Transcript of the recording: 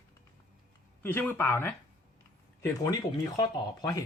นี่ใช้มือเปล่านะ เหตุผลที่ผมมีข้อต่อเพราะเหตุ